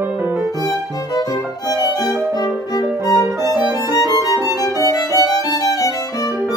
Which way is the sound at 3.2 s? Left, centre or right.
Left.